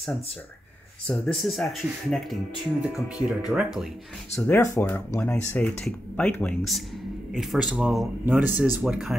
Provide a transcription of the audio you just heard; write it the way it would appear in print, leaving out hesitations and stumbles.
Sensor. So this is actually connecting to the computer directly. So therefore, when I say take Bitewings, it first of all notices what